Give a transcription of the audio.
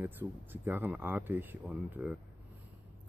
Zigarrenartig und